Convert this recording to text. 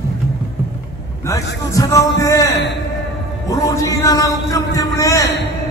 날씨도 차가운데 오로지 이 나라 걱정 때문에.